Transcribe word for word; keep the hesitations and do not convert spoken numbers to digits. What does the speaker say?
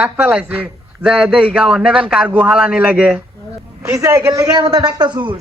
ডাক ফেলাইছে, যায় দেই গাও নেবেন কার গুহালানি লাগে। কি সাইকেল লেগে মতো ডাক্তার।